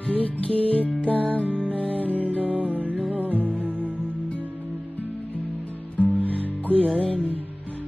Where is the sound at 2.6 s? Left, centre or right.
Right.